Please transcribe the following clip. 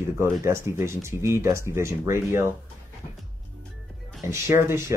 You to go to Dusty Vision TV, Dusty Vision Radio, and share this show.